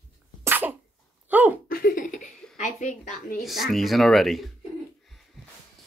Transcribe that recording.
Oh! I think that means sneezing already.